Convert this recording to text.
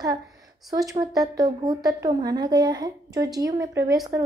तथा सूक्ष्म तत्व भूतत्व माना गया है, जो जीव में प्रवेश कर।